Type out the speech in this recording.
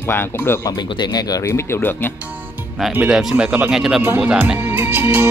Vàng cũng được, mà mình có thể nghe cả remix đều được nhé. Đấy, bây giờ em xin mời các bác nghe chất âm của bộ dàn này.